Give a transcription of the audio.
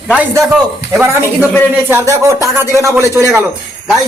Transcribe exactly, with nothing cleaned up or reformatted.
Guys দেখো, এবার আমি কিন্তু পেরে নিয়েছি, আর দেখো টাকা দিবে না বলে চলে গেল গাইস।